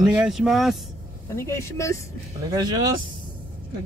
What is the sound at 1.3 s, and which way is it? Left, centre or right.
Speech, centre.